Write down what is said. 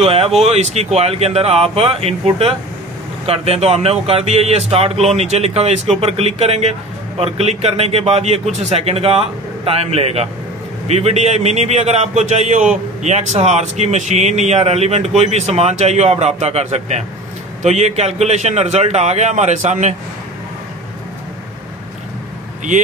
जो है वो इसकी कॉइल के अंदर आप इनपुट कर दें। तो हमने वो कर दिया। ये स्टार्ट क्लोन नीचे लिखा हुआ है, इसके ऊपर क्लिक करेंगे और क्लिक करने के बाद ये कुछ सेकंड का टाइम लेगा। VVDI mini भी अगर आपको चाहिए हो या एक्स हार्स की मशीन या रेलिवेंट कोई भी सामान चाहिए हो, आप राब्ता कर सकते हैं। तो ये कैलकुलेशन रिजल्ट आ गया हमारे सामने। ये।